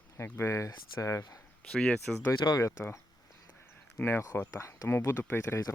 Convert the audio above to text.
Якби це псується здоров'я, то неохота. Тому буду пити.